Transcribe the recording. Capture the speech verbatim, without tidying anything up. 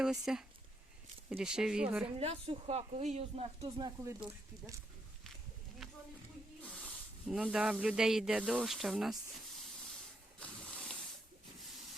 Рішив Ігор. Що, земля суха, коли його знає, хто знає, коли дощ піде. Нічого не поїло. Ну да, в людей йде дощ, а в нас.